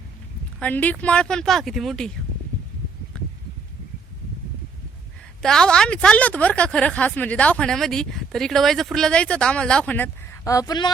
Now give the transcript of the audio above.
आणि डीक माळ पण पहा किती मोठी. तर आम्ही चाललो होतो बरं का खरं खास म्हणजे दवाखान्यामध्ये, तर इकडं वैजापूरला जायचं होतं आम्हाला दवाखान्यात, पण मग.